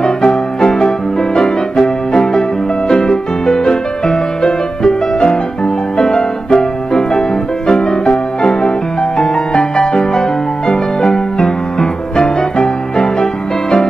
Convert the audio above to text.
(no speech)